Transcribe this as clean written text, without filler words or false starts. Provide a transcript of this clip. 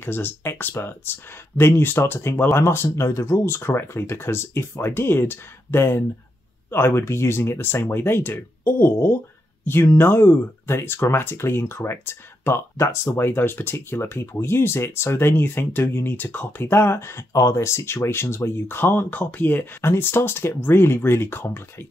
As experts. Then you start to think, well, I mustn't know the rules correctly because if I did, then I would be using it the same way they do. Or you know that it's grammatically incorrect, but that's the way those particular people use it. So then you think, do you need to copy that? Are there situations where you can't copy it? And it starts to get really, really complicated.